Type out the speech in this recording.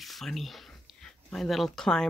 Funny. My little climber.